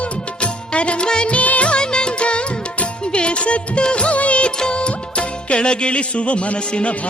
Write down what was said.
ಅರಮನೆ ಆನಂದ ಬೇಸತ್ತು ಹೋಯಿತು. ಕೆಳಗಿಳಿಸುವ ಮನಸ್ಸಿನ.